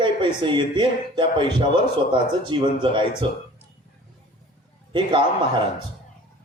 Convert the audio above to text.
काही पैसे येतील त्या पैशावर स्वतःचं जीवन जगायचं, हे काम महारांचं.